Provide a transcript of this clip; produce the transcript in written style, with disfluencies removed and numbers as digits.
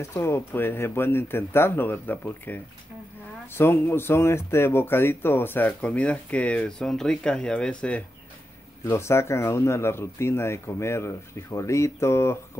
Esto pues es bueno intentarlo, ¿verdad? Porque son bocaditos, o sea, comidas que son ricas y a veces lo sacan a uno de la rutina de comer frijolitos.